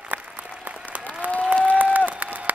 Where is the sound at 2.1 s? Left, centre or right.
Right.